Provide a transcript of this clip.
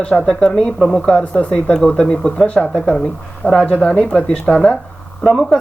ಶಾತಕರ್ಣಿ, ಪ್ರಮುಖ ಅರಸ ಸಹಿತ ಗೌತಮಿ ಪುತ್ರ ಶಾತಕರ್ಣಿ. ರಾಜಧಾನಿ ಪ್ರತಿಷ್ಠಾನ. ಪ್ರಮುಖ.